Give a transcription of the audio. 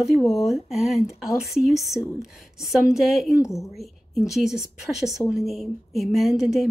Love you all, and I'll see you soon, someday in glory. In Jesus' precious holy name, amen and amen.